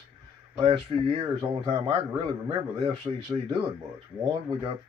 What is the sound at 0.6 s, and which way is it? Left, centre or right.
Speech, right.